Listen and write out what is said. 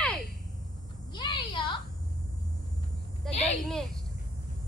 Yeah. That dirty missed.